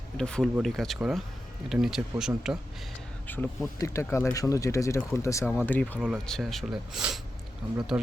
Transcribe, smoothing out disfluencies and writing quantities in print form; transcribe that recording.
এটা full body কাজ করা। এটা নিচের পোর্শনটা। আসলে প্রত্যেকটা কালার সুন্দর, যেটা যেটা খুলতেছে আমাদেরই ভালো লাগছে। আসলে আমরা তো আর।